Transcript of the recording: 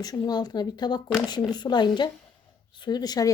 Şunun altına bir tabak koyayım. Şimdi sulayınca suyu dışarıya.